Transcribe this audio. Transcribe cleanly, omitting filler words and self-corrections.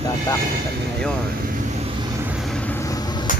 Tataxi kami ngayon.